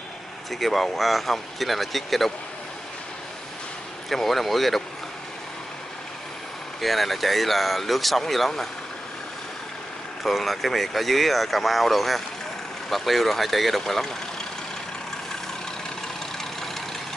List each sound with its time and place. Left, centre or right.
0.5 s speech: centre
4.1 s speech: centre
6.8 s speech: centre
10.2 s speech: centre